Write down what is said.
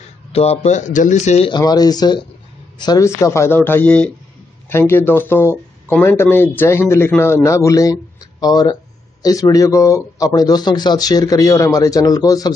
तो आप जल्दी से हमारे इस सर्विस का फ़ायदा उठाइए। Thank you दोस्तों। कमेंट में जय हिंद लिखना ना भूलें और इस वीडियो को अपने दोस्तों के साथ शेयर करिए और हमारे चैनल को सब्सक्राइब।